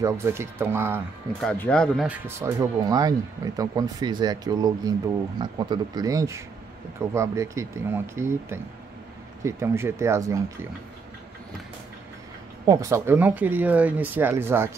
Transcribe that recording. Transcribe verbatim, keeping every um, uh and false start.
Jogos aqui que estão lá com cadeado, né? Acho que é só jogo online. Ou então quando fizer aqui o login do, na conta do cliente, é que eu vou abrir aqui, tem um aqui, tem. Aqui tem um G T Azinho aqui, ó. Bom, pessoal, eu não queria inicializar aqui.